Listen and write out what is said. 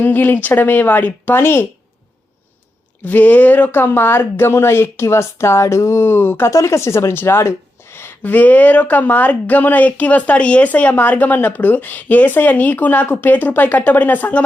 దొంగిలించడమే వాడి పని. వేరొక మార్గమున ఎక్కి వస్తాడు. కథోలిక శ్రీసభ నుంచి రాడు, వేరొక మార్గమున ఎక్కి వస్తాడు. ఏసయ్య మార్గం అన్నప్పుడు ఏసయ్య నీకు నాకు పేతురుపై కట్టబడిన సంఘం.